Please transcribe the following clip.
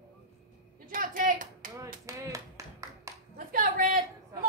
Good job, Tate. Good, Tate. Let's go, Red. Come